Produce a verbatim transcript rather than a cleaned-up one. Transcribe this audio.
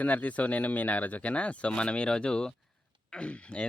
So నేను మీ నాగరాజ్, ఓకేనా? So మనం ఈరోజు.